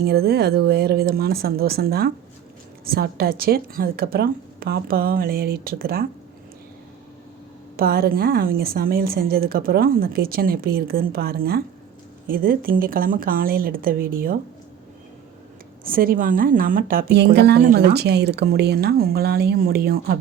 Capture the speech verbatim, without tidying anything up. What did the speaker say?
அப்படிங்கிறது அது வேறு விதமான சந்தோஷந்தான். சாப்பிட்டாச்சு. அதுக்கப்புறம் பாப்பாவும் விளையாடிட்டுருக்குறா. பாருங்கள், அவங்க சமையல் செஞ்சதுக்கப்புறம் அந்த கிச்சன் எப்படி இருக்குதுன்னு பாருங்கள். இது திங்கக்கிழமை காலையில் எடுத்த வீடியோ. சரி வாங்க, நாம் டாபிக். எங்களால் மகிழ்ச்சியாக இருக்க முடியும்னா உங்களாலேயும் முடியும்.